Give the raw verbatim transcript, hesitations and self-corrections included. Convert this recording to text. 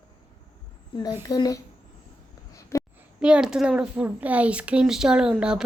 ഉണ്ടാക്കുക തന്നെ. പിന്നെ അടുത്ത് നമ്മുടെ food ice cream സ്റ്റാളുണ്ട്. അപ്പോൾ.